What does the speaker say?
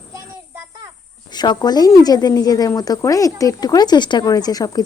সকলেই নিজেদের নিজেদের মতো করে একটু একটু করে চেষ্টা করেছে সব কিছু।